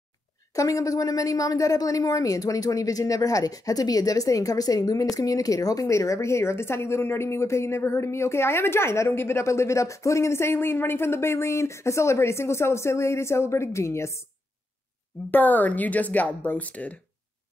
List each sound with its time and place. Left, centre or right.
0.5 s speech: left
15.3 s speech: left